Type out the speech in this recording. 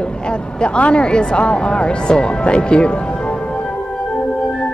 The honor is all ours. Oh, thank you.